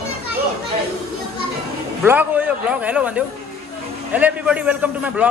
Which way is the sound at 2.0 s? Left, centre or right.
Centre.